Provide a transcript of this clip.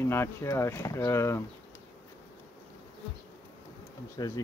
În aceeași, cum să zic,